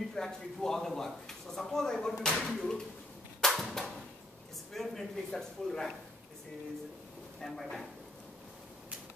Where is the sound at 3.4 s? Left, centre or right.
Centre.